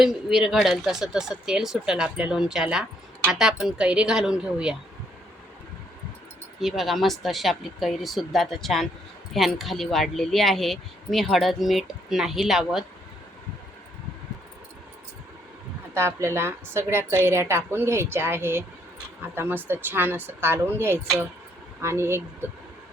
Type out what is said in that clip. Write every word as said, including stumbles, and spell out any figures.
विरघडल तसं तसं तेल सुटल आपल्या लोणच्याला. आता आपण कैरी घालून घेऊया. ही बघा, मस्त अशी आपली कैरीसुद्धा आता छान फॅनखाली वाढलेली आहे. मी हळद मीठ नाही लावत. आता आपल्याला सगळ्या कैऱ्या टाकून घ्यायच्या आहे. आता मस्त छान असं कालवून घ्यायचं आणि एक.